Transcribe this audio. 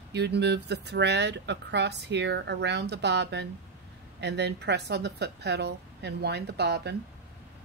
You'd move the thread across here around the bobbin and then press on the foot pedal and wind the bobbin.